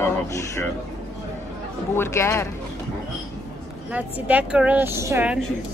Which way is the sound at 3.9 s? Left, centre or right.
Centre.